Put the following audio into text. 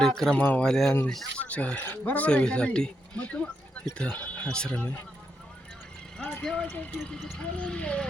परिक्रमावाल्यांच्या सेवेसाठी इथं आश्रम आहे.